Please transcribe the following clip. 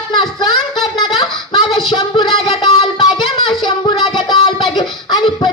सहन करणारा माझा शंभू राजा का आला पाहिजे, माझा शंभू राजा का आला पाहिजे. आणि.